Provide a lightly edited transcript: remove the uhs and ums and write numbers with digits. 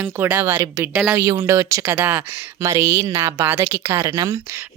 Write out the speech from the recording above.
కూడా వారి బిడ్డలు అయ్యి ఉండవచ్చు కదా. మరి నా బాధకి కారణం.